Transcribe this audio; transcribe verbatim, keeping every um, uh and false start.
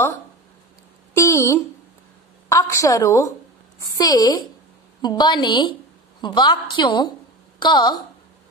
तीन अक्षरों से बने वाक्यों का।